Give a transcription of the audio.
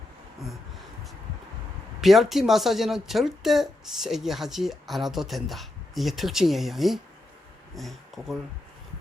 BRT 마사지는 절대 세게 하지 않아도 된다. 이게 특징이에요. 예, 그걸.